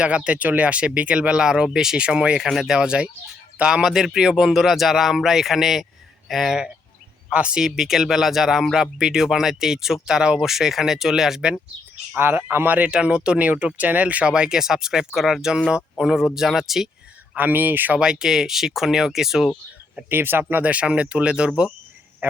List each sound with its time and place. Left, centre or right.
0.0 s speech: right
2.5 s speech: centre
2.8 s speech: centre
7.3 s speech: centre
7.6 s speech: centre
12.1 s speech: right
12.9 s speech: centre
13.7 s speech: right; by 16.9 s centre
17.3 s speech: right
17.9 s speech: centre
20.1 s speech: right
20.5 s speech: right
22.2 s honk: right